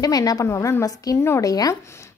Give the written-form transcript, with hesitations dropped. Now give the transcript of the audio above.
என்ன பண்ணுவோம் அப்படின்னா நம்ம ஸ்கின்னோடைய